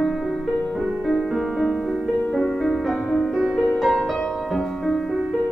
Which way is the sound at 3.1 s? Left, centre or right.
Centre.